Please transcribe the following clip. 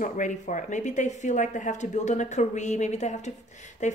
not ready for it. Maybe they feel like they have to build on a career. Maybe they